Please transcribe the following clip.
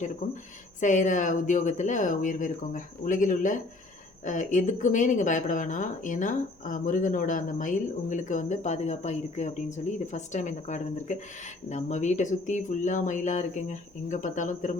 இருக்கும். செய்கிற உத்தியோகத்தில் உயர்வு இருக்குங்க. உலகில் உள்ள எதுக்குமே நீங்கள் பயப்பட வேணாம். ஏன்னா முருகனோட அந்த மயில் உங்களுக்கு வந்து பாதுகாப்பாக இருக்குது அப்படின்னு சொல்லி இது ஃபஸ்ட் டைம் இந்த கார்டு வந்திருக்கு. நம்ம வீட்டை சுற்றி ஃபுல்லாக மயிலாக இருக்குங்க. எங்கே பார்த்தாலும் திரும்ப.